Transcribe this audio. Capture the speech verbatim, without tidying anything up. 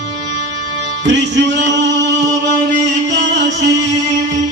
त्रिशूळावरी Kashi.